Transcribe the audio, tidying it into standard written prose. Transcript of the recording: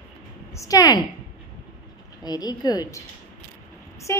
Stand. Very good. Say.